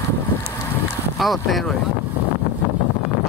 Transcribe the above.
啊，有生落。